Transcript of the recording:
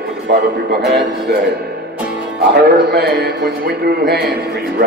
What the Bible people had to say. I heard a man when we threw hands.